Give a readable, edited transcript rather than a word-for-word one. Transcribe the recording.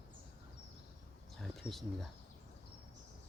잘 피어 있습니다.